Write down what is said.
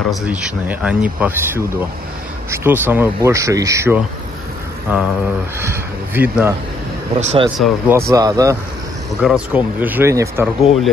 Различные, они повсюду. Что самое больше еще видно, бросается в глаза, да, в городском движении, в торговле.